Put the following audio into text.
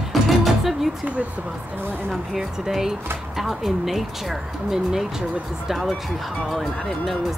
Hey, what's up YouTube? It's the Boss Ella, and I'm here today out in nature. I'm in nature with this Dollar Tree haul, and I didn't know it was